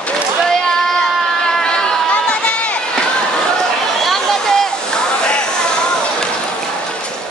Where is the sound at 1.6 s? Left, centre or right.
Centre.